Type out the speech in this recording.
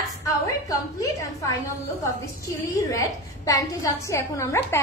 Our complete and final look of this chili red. প্যান্টে যাচ্ছি এখন আমরা।